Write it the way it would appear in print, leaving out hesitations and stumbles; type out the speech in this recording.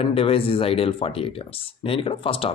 Device is idle 48 hours. నేను ఇక్కడ first.